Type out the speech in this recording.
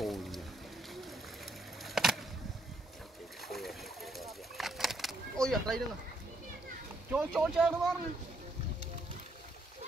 អូយត្រីហ្នឹងចូលជើងហ្នឹង។